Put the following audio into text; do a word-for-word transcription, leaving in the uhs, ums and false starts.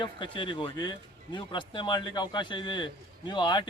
F ಕಚೇರಿಗೆ ಹೋಗಿ ನೀವು ಪ್ರಶ್ನೆ ಮಾಡಲಿಕ್ಕೆ ಅವಕಾಶ ಇದೆ. ನೀವು ಆರ್.